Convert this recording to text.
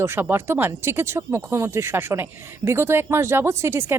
দশা বর্তমান চিকিৎসক মুখ্যমন্ত্রীর শাসনে। বিগত এক মাস যাবৎ সিটি স্ক্যান।